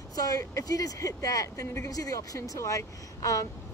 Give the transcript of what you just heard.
So if you just hit that, then it gives you the option to like